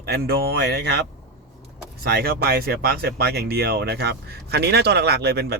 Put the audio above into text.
Android นะครับ ใส่เข้าไปเสียบปลั๊กเสียบปลั๊กอย่างเดียวนะครับ คันนี้หน้าจอหลักๆเลยเป็นแบบ